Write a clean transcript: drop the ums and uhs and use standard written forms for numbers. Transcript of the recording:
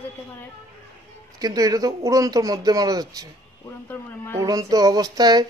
যেতে পারে। কিন্তু এটা তো উড়ন্তর মধ্যে মারা যাচ্ছে। উড়ন্তর মধ্যে মারা উড়ন্ত অবস্থায়।